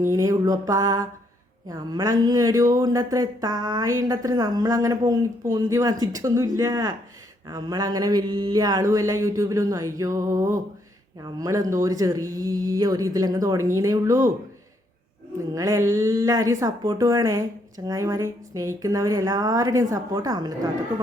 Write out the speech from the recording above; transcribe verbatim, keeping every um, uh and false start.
ഉള്ളൂ അപ്പാ. നമ്മളങ്ങ് എവിടെയോ ഉണ്ടത്ര, താഴെ ഉണ്ടത്ര. നമ്മളങ്ങനെ പൊങ്ങി പൊന്തി വന്നിട്ടൊന്നുമില്ല. നമ്മളങ്ങനെ വലിയ ആളുമല്ല യൂട്യൂബിലൊന്നും. അയ്യോ, നമ്മളെന്തോ ഒരു ചെറിയ ഒരു ഇതിലങ്ങ് തുടങ്ങിയതേ ഉള്ളൂ. നിങ്ങളെല്ലാവരെയും സപ്പോർട്ട് വേണേ ചങ്ങായിമാരെ. സ്നേഹിക്കുന്നവരെല്ലാവരുടെയും സപ്പോർട്ട് ആമിനത്താത്തക്ക്.